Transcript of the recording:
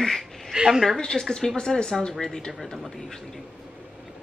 I'm nervous just because people said it sounds really different than what they usually do.